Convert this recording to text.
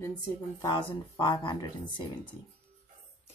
107,570.